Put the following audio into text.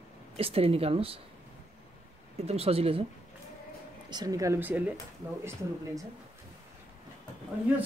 यसरी निकाल्नुहोस्, एकदम सजिलो छ। यसरी निकालेपछि यसले ल यस्तो रूप लिन्छ। अनि यो।